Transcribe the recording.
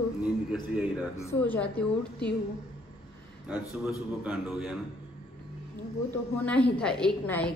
नींद कैसी आई रात में? सो जाती हूँ, उठती हूँ। आज सुबह सुबह कांड हो गया ना। वो तो होना ही था एक ना एक।